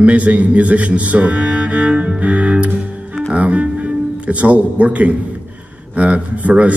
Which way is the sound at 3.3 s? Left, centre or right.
Right.